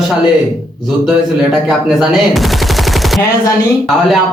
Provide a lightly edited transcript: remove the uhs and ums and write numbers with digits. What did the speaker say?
সালে যুদ্ধ হয়েছিল, এটা কি আপনি জানেন? হ্যাঁ জানি। তাহলে।